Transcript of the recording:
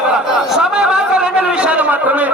సమయం 2 నిమిషాలు మాత్రమే.